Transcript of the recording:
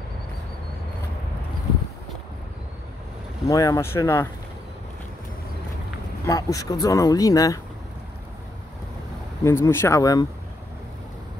Moja maszyna ma uszkodzoną linę, więc musiałem.